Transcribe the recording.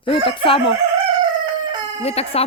Ви так само.